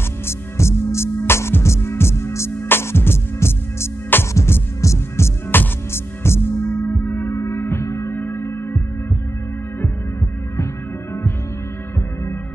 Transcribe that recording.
(no speech)